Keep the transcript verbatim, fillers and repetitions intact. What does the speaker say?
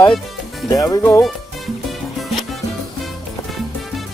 Right, there we go.